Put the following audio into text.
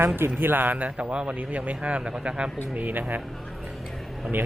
ห้ามกินที่ร้านนะ แต่ว่าวันนี้เขายังไม่ห้ามนะเขาจะห้ามพรุ่งนี้นะฮะ วันนี้